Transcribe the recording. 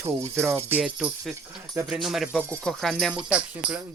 Tu zrobię tu wszystko. Dobry numer Bogu kochanemu, tak się.